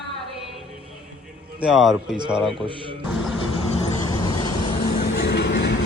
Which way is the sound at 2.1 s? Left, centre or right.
Centre.